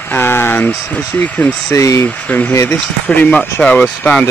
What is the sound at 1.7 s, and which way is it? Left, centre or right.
Speech, left.